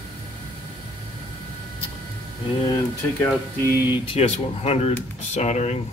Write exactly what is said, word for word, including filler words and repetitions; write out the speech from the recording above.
And take out the T S one hundred soldering.